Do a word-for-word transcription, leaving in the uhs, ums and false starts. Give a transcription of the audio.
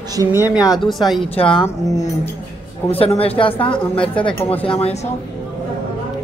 Și mie mi-a adus aici, cum se numește asta? În Mercedes, cum se llama eso?